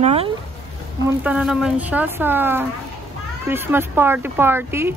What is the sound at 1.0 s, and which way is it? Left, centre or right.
A man's voice, centre.